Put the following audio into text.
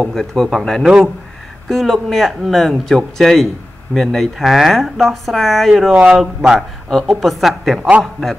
តែធ្វើផងដែរនោះ គឺលោកអ្នកនឹងជោគជ័យ មានន័យថាដោះស្រាយរាល់បាទឧបសគ្គទាំងអស់ដែល